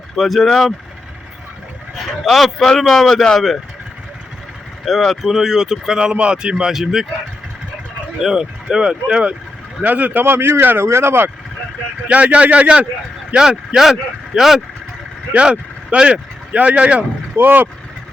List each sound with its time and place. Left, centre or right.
0.2 s speech: centre
2.0 s speech: centre
4.9 s speech: centre
8.2 s speech: centre
9.8 s speech: right
10.3 s speech: right
10.8 s speech: right
12.0 s speech: right
13.7 s speech: centre
15.4 s speech: right
17.3 s speech: right